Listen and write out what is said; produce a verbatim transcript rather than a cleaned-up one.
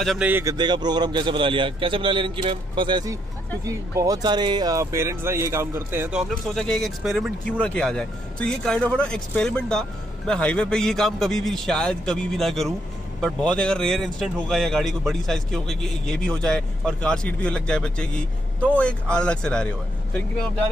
आज हमने ये गद्दे का प्रोग्राम कैसे बना लिया, कैसे बना लिया रिंकी मैम? बस ऐसी, क्योंकि बहुत सारे पेरेंट्स ना ये काम करते हैं, तो हमने सोचा कि एक एक्सपेरिमेंट क्यों ना किया जाए। तो ये काइंड ऑफ ना एक्सपेरिमेंट था। मैं हाईवे पे ये काम कभी भी शायद कभी भी ना करूं, बट बहुत अगर रेयर इंस्टेंट होगा या गाड़ी कोई बड़ी साइज की होगी कि ये भी हो जाए और कार सीट भी लग जाए बच्चे की, तो एक अलग सिनेरियो है। रिंकी मैम आप जा रहे।